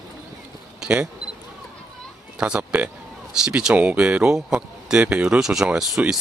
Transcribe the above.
이렇게 5배, 12.5배로 확대 배율을 조정할 수 있습니다.